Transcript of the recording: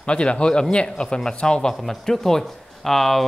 Nó chỉ là hơi ấm nhẹ ở phần mặt sau và phần mặt trước thôi.